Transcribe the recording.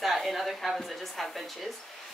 That in other cabins that just have benches.